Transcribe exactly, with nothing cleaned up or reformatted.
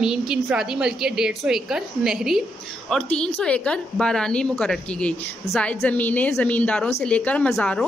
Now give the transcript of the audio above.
की इनफरादी मलकियत डेढ़ सौ एकड़ नहरी और तीन सौ एकड़ बारानी मुकर्रर की गई। ज़ायद ज़मीनें ज़मींदारों से लेकर मज़ारों।